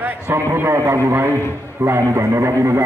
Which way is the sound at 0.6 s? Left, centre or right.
Right.